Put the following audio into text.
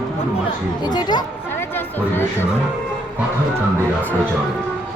এই যে এটা পরিবেশনায় পাথারকান্দির আপনজন।